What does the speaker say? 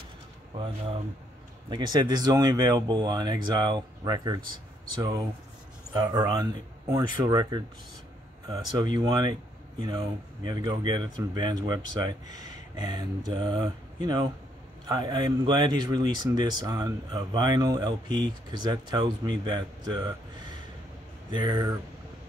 But like I said, this is only available on Exile Records, so or on Orange Field Records. So if you want it, you know, you have to go get it from the band's website. And you know, I'm glad he's releasing this on vinyl LP, because that tells me that they're